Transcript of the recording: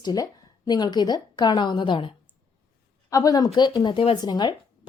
നിങ്ങൾക്കിത് കാണാവുന്നതാണ്. അപ്പോൾ നമുക്ക് ഇന്നത്തെ വചനങ്ങൾ.